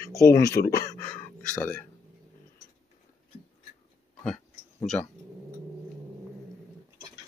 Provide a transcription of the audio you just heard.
興奮しとる。下で。はい、もちゃん。